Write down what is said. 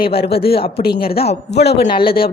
வருவது அப்படிங்கிறது அவ்வளவு நல்லது.